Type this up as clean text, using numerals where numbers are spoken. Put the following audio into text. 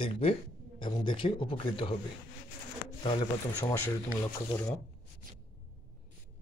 দেখবে এবং দেখে উপকৃত হবে। তাহলে প্রথম সমস্যাটি তুমি লক্ষ্য করো।